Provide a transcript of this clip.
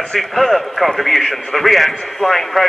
Superb contribution to the RIAT flying program.